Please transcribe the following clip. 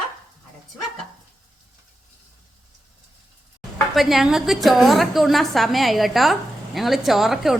അടച്ചു വെക്കാം. അപ്പം ഞങ്ങൾക്ക് ചോറൊക്കെ ഉണ്ണാൻ സമയമായി കേട്ടോ. ഞങ്ങൾ ചോറൊക്കെ.